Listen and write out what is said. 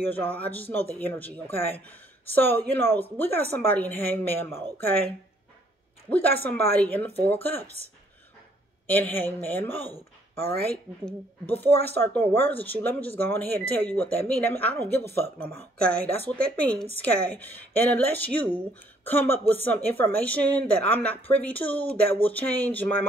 Y'all. I just know the energy, okay? So, you know, we got somebody in hangman mode, okay? We got somebody in the Four of Cups in hangman mode, all right? Before I start throwing words at you, let me just go on ahead and tell you what that means. I mean, I don't give a fuck no more, okay? That's what that means, okay? And unless you come up with some information that I'm not privy to that will change my